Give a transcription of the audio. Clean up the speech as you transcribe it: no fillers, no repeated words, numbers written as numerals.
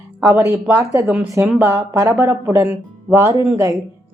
அவரை பார்த்ததும் செம்பா பரபரப்புடன், வாருங்கள்.